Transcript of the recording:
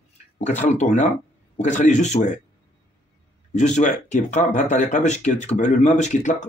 وكتخلطو هنا وكتخليه جوج سوايع، جوج سوايع كيبقى بهذه الطريقة باش كتكب على الماء باش كيطلق.